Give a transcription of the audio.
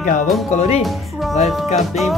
Legal, vamos colorir? Vai ficar bem.